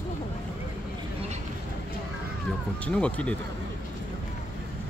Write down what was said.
いや、こっちの方が綺麗だよね。